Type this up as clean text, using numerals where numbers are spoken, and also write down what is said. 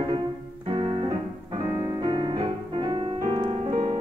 (no speech)